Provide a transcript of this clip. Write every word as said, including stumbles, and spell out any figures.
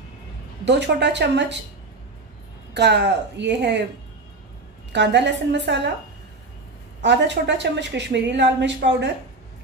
दो छोटा चम्मच का ये है कांदा लहसुन मसाला, आधा छोटा चम्मच कश्मीरी लाल मिर्च पाउडर।